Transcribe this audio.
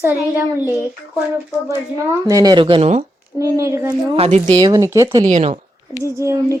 శరీరం లేక కొనుక్కోబడునో నేనెరుగను. నేను ఎరుగను. అది దేవునికే తెలియను. అది దేవుని.